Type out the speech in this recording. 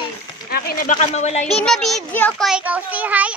Akin na baka mawala yung Binabidyo ko ikaw. Say hi.